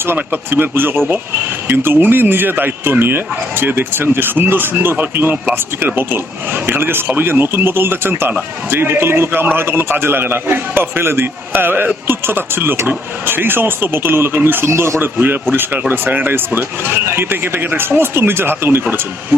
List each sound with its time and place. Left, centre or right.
0.2 s speech: right
15.9 s speech: right